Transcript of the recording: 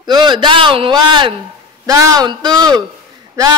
Go down, one, down, two, down.